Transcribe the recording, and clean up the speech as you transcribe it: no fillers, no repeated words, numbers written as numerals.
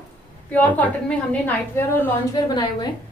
Pure cotton में हमने night where और लॉन्ज वेयर बनाए हुए हैं।